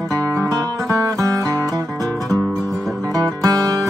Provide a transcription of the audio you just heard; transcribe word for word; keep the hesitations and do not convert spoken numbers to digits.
(no speech)